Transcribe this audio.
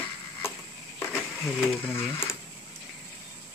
Open again.